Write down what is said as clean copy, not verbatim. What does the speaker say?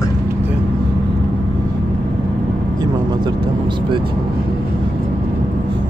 І мама з Артемом спить.